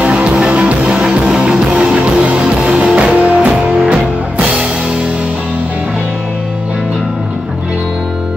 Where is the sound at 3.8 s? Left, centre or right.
Centre.